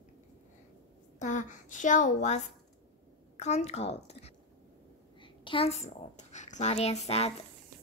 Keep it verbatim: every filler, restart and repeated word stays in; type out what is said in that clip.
The show was cancelled. Cancelled, Claudia said.